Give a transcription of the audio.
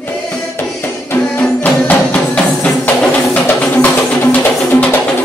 (no speech)